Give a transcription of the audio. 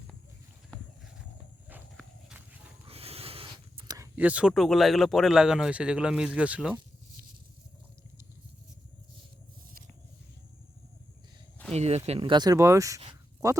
এই যে ছোটোগুলো, এগুলো পরে লাগানো হয়েছে, যেগুলো মিস গেছিলো। এই যে দেখেন গাছের বয়স কত।